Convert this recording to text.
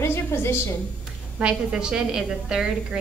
What is your position? My position is a third grade.